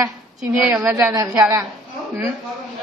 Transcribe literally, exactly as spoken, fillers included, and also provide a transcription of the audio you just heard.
今天有没有站得很漂亮？嗯。